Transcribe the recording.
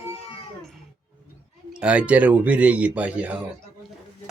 આ અત્યારે ઊભી રહી ગઈ પાછી. હા.